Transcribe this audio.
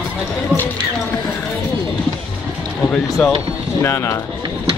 What about yourself? No.